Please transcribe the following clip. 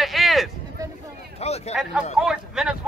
Is. And of course, Venezuela.